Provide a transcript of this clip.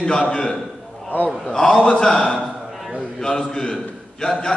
God good? All the time. All the time. God is good. Got